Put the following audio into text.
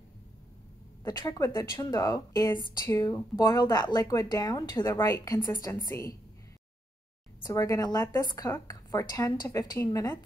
The trick with the chhundo is to boil that liquid down to the right consistency. So we're going to let this cook for 10 to 15 minutes.